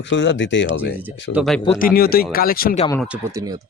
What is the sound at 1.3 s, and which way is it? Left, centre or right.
Speech, centre.